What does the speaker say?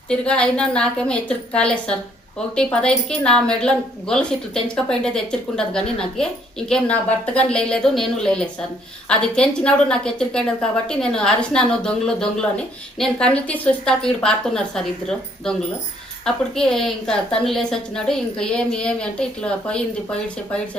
తిరిగా అయినా నాకేమో హెచ్చరిక కాలేదు సార్. 1:15కి నా మెడలో గొలుసు ఇట్లా తెంచకపోయిండేది హెచ్చరిక ఉండదు, కానీ నాకు ఇంకేం నా భర్త కానీ లేలేదు, నేను లేలేదు సార్. అది తెంచినప్పుడు నాకు హెచ్చరిక అయినది కాబట్టి నేను అరిసినాను దొంగలు దొంగలు అని. నేను కళ్ళు తీసి చూస్తాక ఈడు పారుతున్నారు సార్ ఇద్దరు దొంగలు. అప్పటికి ఇంకా తను లేచి వచ్చినాడు. ఇంకా ఏమి ఏమి అంటే ఇట్లా పోయింది, పోయిడ్సే పోయిడ్సే.